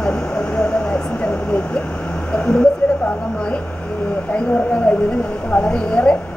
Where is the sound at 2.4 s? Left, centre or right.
Centre.